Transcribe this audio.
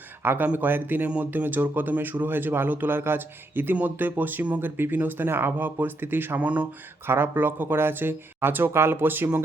আগামী কয়েকদিনের মাধ্যমে জোর কদমে শুরু হয়ে যাবে আলু তোলার কাজ। ইতিমধ্যে পশ্চিমবঙ্গের বিভিন্ন স্থানে আবহাওয়া পরিস্থিতি সামান্য খারাপ লক্ষ্য করা আছে। আজও কাল পশ্চিমবঙ্গের।